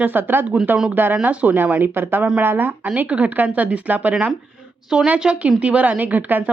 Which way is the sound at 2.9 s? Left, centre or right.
Right.